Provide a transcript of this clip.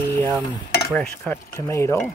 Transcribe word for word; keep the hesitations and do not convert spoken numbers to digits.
A um, fresh cut tomato.